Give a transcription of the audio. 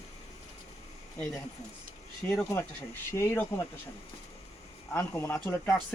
এই দেখেন ফ্রেন্ডস, সেই রকম একটা শাড়ি, সেই রকম একটা শাড়ি, আনকমন। আঁচলের টার্সেল।